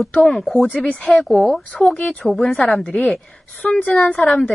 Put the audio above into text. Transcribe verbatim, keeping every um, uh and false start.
보통 고집이 세고 속이 좁은 사람들이 순진한 사람들.